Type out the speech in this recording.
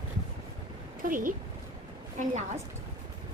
3 and last.